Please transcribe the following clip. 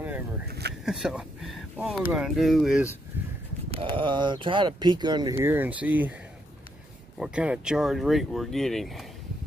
Whatever. So what we're going to do is try to peek under here and see what kind of charge rate we're getting.